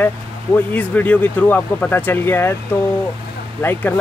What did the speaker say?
वो इस वीडियो के थ्रू आपको पता चल गया है। तो लाइक करना।